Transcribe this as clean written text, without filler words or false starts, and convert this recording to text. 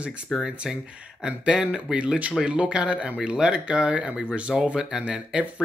Experiencing, and then we literally look at it and we let it go and we resolve it, and then every